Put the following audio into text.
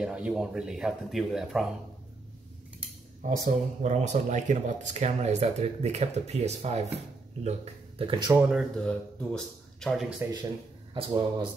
You won't really have to deal with that problem. Also, what I'm also liking about this camera is that they kept the PS5 look. The controller, the dual charging station, as well as